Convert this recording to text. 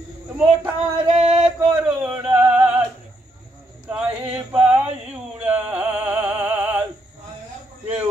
ମୋ ଠାରେ କରୁଣା କାହିଁ ପାଇଁ ଉଡ଼ା।